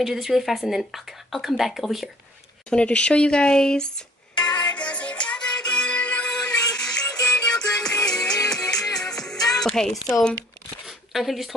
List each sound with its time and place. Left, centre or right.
0.0 s speech: centre
2.7 s speech: left
4.6 s music: left; by 9.7 s centre
9.8 s speech: centre
10.9 s a sound: centre